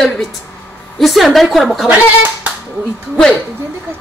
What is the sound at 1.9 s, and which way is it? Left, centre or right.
Speech, right.